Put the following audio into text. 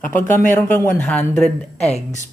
Kapag ka meron kang 100 eggs,